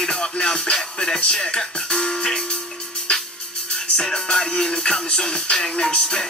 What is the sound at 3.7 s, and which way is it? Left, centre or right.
Speech, centre.